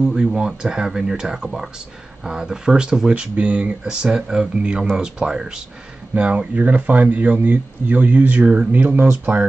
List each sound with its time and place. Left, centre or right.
0.0 s speech: centre; by 9.5 s right